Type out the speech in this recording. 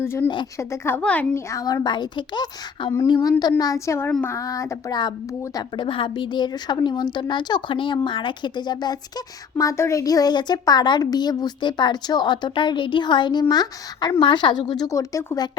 দুজন একসাথে খাবো। আর আমার বাড়ি থেকে নিমন্ত্রণ আছে, আমার মা, তারপরে আব্বু, তারপরে ভাবিদের সব নিমন্ত্রণ আছে, ওখানেই মারা খেতে যাবে আজকে। মা তো রেডি হয়ে গেছে, পাড়ার বিয়ে বুঝতেই পারছো, অতটা রেডি হয়নি মা। আর মা সাজুগুজু করতে খুব একটা।